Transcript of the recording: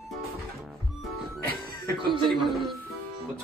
こっちに来る。こっち。